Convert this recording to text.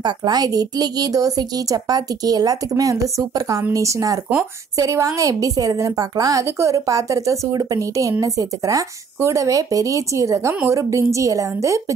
பார்க்கலாம். இது இட்லிக்கு, தோசைக்கு, சப்பாத்திக்கு எல்லாத்துக்குமே வந்து சூப்பர் காம்பினேஷனாக இருக்கும். சரி வாங்க எப்படி செய்கிறதுன்னு பார்க்கலாம். அதுக்கு ஒரு பாத்திரத்தை சூடு பண்ணிவிட்டு எண்ணெய் சேர்த்துக்கிறேன். கூடவே பெரிய சீரகம், ஒரு பிரிஞ்சி இலை வந்து